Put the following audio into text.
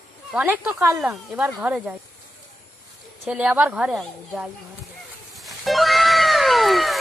অনেক তো কাটলাম, এবার ঘরে যাই। ছেলে আবার ঘরে আসবে, যাই ঘরে যাই।